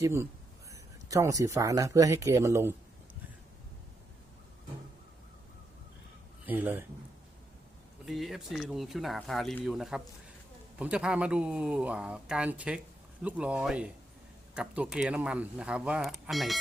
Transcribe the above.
จิ้ม ช่องสีฟ้านะ เพื่อให้เกียร์มันลง นี่เลย สวัสดี FC ลุงคิวหนาพารีวิวนะครับ ผมจะพามาดู การเช็คลูกลอย กับตัวเกียร์น้ำมันนะครับ ว่าอันไหน